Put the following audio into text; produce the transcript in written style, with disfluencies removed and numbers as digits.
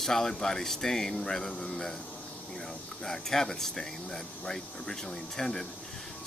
Solid body stain rather than the Cabot stain that Wright originally intended.